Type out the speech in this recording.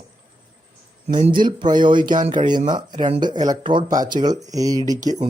നെഞ്ചിൽ പ്രയോഗിക്കാൻ കഴിയുന്ന രണ്ട് ഇലക്ട്രോഡ് പാച്ചുകൾ AEDക്ക് ഉണ്ട്.